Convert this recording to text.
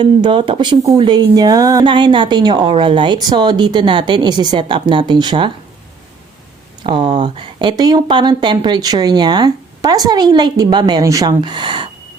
Ganda. Tapos yung kulay niya. Unahin natin yung Aura Light. So, dito natin, isi-set up natin siya. Oh, ito yung parang temperature niya. Parang sa ring light, di ba, meron siyang